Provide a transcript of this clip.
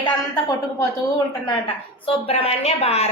అంతా కొట్టుకుపోతూ ఉంటుందంట. సుబ్రహ్మణ్య భారతి.